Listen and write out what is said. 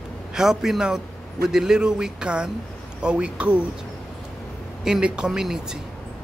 Helping out with the little we can or we could in the community.